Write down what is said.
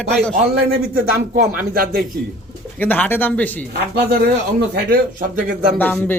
ভাই অনলাইনে ভিতরে দাম কম, আমি যা দেখি, কিন্তু হাটে দাম বেশি। হাট বাজারে অন্য সাইডে সব জায়গায় দাম বেশি।